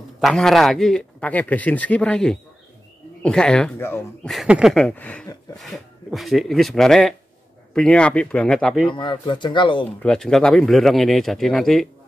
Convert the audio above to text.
Tamara iki pakai Besinski pernah iki? Enggak ya? Enggak, Om. Wah, ini sebenarnya pingnya apik banget, tapi Sama dua jengkal, Om. Dua jengkal tapi blereng ini. Jadi nanti.